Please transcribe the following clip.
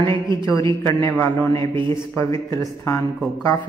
की चोरी करने वालों ने भी इस पवित्र स्थान को काफी।